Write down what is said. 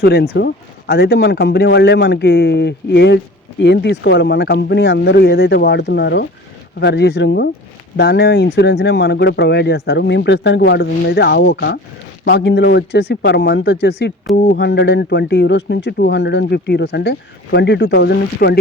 Insurance అదైతే మన company వాళ్ళే మనకి ఏం తీసుకోవాలి, మన కంపెనీ అందరూ ఏదైతే వాడుతున్నారో ఫెర్జీసింగ్ దాన్నే ఇన్సూరెన్స్నే మనకు కూడా ప్రొవైడ్ చేస్తారు. మేము ప్రస్తుతానికి వాడుతుంది అయితే ఆవోకా. మాకు ఇందులో వచ్చేసి పర్ మంత్ వచ్చేసి 220 యూరోస్ నుంచి 250 యూరోస్, అంటే 22,000 నుంచి 20.